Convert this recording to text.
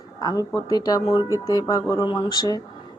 আমি প্রতিটা মুরগিতে বা গরুর মাংসে।